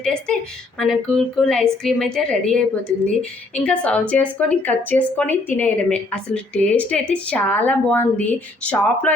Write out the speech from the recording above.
పెట్టేస్తే మన cool cool ice cream అయితే రెడీ అయిపోతుంది. ఇంకా సర్వ్ చేసుకొని కట్ చేసుకొని తినేయడమే. అసలు టేస్ట్ అయితే చాలా బాగుంది. షాప్లో.